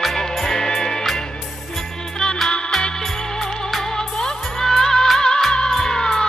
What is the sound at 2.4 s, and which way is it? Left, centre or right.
Music, left.